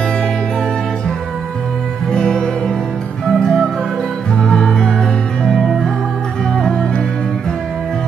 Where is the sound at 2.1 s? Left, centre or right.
Centre.